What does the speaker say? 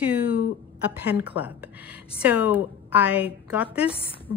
To a pen club. So I got this.